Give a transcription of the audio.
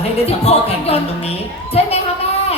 ให้เล่นตะกร้อแข่งกันตรงนี้ ใช่ไหมคะแม่